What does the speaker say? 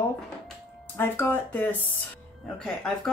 I've got this, okay, I've got